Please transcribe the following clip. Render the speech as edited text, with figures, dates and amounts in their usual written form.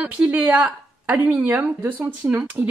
Pilea Aluminium de son petit nom. Il